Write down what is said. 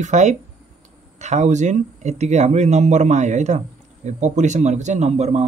5,000 यत्तिकै हाम्रो यो नम्बरमा आयो है त। पपुलेसन भनेको चाहिँ नम्बरमा।